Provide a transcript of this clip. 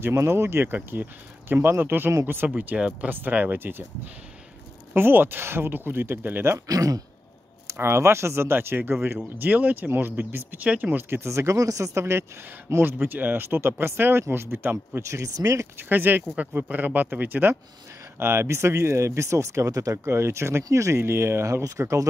Демонология, как и кимбана, тоже могут события простраивать эти. Вот, вуду-худу и так далее, да? А ваша задача, я говорю, делать, может быть, без печати, может, какие-то заговоры составлять, может быть, что-то простраивать, может быть, там через смерть хозяйку, как вы прорабатываете, да? Бесовская вот эта чернокнижие или русское колдовство.